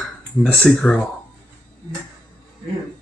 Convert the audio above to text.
Messy girl.